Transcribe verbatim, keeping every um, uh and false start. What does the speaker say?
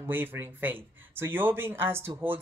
Unwavering faith. So you're being asked to hold.